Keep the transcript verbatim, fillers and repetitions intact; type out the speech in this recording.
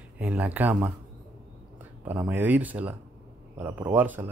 En la cama para medírsela, para probársela.